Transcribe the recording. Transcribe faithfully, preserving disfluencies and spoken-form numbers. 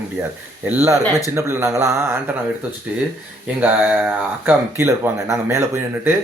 முடியாது. எல்லாருக்குமே சின்ன பிள்ளை நாங்களாம் ஆண்டனா எடுத்து வச்சுட்டு எங்கள் அக்கா கீழே இருப்பாங்க, நாங்கள் மேலே போய் நின்றுட்டு.